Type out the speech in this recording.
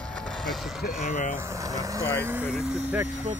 That's well, not quite, but it's a textbook.